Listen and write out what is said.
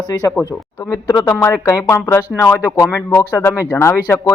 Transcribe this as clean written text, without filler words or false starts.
શકો છો. તો મિત્રો, તમારે કંઈ પણ પ્રશ્ન હોય તો કોમેન્ટ બોક્સમાં તમે જણાવી શકો.